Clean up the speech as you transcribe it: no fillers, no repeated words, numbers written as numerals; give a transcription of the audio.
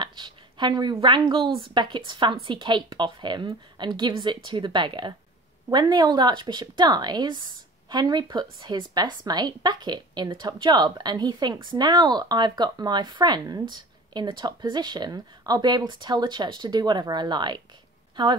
Henry wrangles Becket's fancy cape off him and gives it to the beggar. When the old archbishop dies, Henry puts his best mate, Becket, in the top job, and he thinks, now I've got my friend in the top position, I'll be able to tell the church to do whatever I like. However,